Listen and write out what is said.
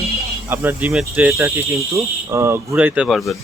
আপনার ডিমের ট্রেটাকে কিন্তু ঘুরাইতে পারবেন।